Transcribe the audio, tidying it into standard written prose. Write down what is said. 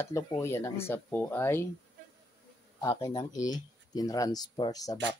Tatlo po yan. Ang isa po ay akin ang i-transfer sa box.